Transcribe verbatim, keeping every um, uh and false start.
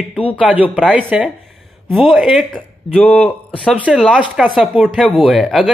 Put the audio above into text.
To का जो price है वो एक जो सबसे लास्ट का सपोर्ट है वो है। अगर।